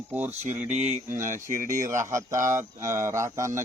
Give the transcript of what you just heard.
Shirdi, Shirdi, Rahata, Rahata.